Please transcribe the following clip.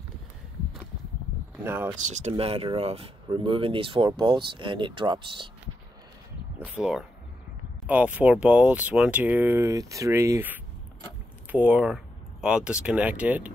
Now it's just a matter of removing these four bolts and it drops on the floor. All four bolts, 1, 2, 3, 4, all disconnected.